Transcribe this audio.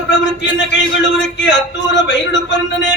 ಪ್ರವೃತ್ತಿಯನ್ನು ಕೈಗೊಳ್ಳುವುದಕ್ಕೆ ಹತ್ತೂರ ಬೈರುಡುಪನ್ನನೇ.